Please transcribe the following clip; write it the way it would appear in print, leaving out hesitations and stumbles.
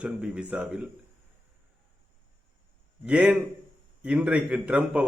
H-1B விசாவில் ஏன் இன்றைக்கு ட்ரம்ப்?